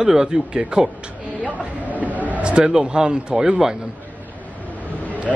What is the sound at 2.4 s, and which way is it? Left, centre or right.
Speech, right.